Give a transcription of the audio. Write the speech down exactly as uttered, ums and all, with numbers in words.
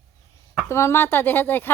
তোমার মাথা দেখা যায়।